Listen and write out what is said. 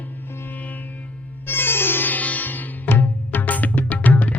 (no speech)